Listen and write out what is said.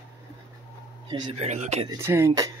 Here's a better look at the tank.